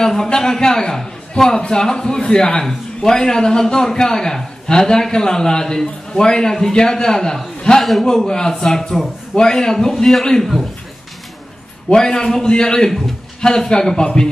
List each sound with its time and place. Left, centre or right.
0.0 s a man's voice: centre
11.9 s a man's voice: centre